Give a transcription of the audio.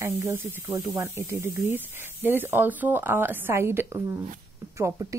Angles is equal to 180 degrees. There is also a side property.